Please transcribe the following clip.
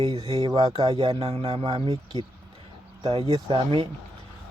Devakāyānaṃ nāmāni, kittayissāmi